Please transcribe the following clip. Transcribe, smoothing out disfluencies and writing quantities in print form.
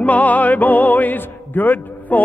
My boys, good for.